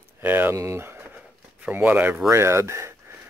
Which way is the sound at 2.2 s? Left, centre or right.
Right.